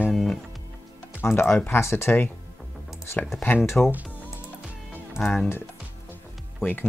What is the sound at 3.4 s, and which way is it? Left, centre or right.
Speech, left.